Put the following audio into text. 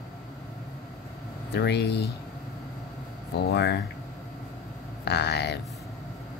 3, 4, 5.